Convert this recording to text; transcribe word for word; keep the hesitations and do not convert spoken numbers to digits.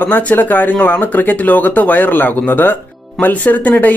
ചില കാര്യങ്ങളാണ് ക്രിക്കറ്റ് ലോകത്ത് വൈറലാകുന്നത്. മത്സരത്തിനിടയിൽ.